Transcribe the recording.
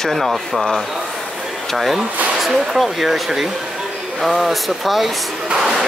Of Giant. There's no crowd here actually. Supplies.